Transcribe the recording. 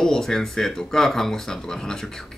先生とか看護師さんとかの話を聞く。